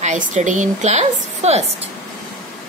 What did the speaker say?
I study in class first.